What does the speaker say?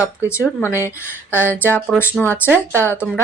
সব কিছুর মানে যা প্রশ্ন আছে তা তোমরা।